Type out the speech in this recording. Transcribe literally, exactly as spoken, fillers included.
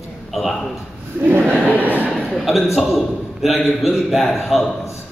A lot. I've been told that I give really bad hugs.